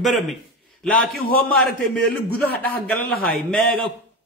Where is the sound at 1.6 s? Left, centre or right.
Centre.